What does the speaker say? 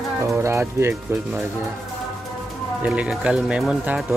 और आज भी एक कोई मर गया। ये लेकिन कल मेमन था।